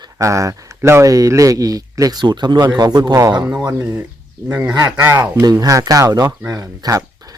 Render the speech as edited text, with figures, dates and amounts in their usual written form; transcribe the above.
แล้วไอ้เลขอีกเลขสูตรคำนวณของคุณพ่อ คำนวณนี่159 159เนาะ แม่น ครับ